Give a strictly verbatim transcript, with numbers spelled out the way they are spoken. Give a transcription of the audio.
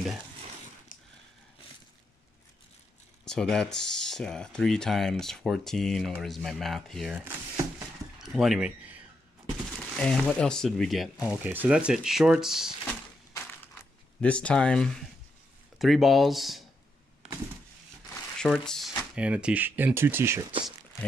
So that's uh, three times fourteen, or is my math here? Well, anyway. And what else did we get? Oh, okay, so that's it. Shorts. This time, three balls, shorts, and a t and two t-shirts.